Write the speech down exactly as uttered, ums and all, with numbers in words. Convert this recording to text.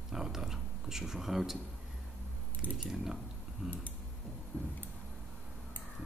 هاو دار، شوفوا خاوتي، cliquer هنا.